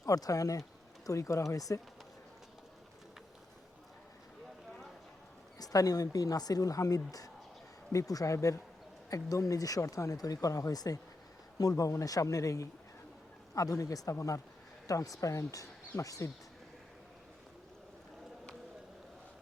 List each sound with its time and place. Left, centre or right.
0.0 s speech: left
5.5 s speech: left